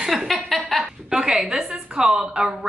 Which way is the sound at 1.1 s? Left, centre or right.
Centre.